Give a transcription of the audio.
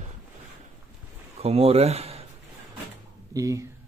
Komorę i